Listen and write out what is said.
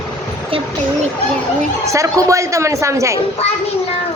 ચપ્પલ. સરખું બોલ તો મને સમજાય. પાણી.